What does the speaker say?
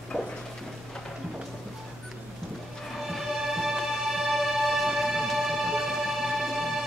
(no speech)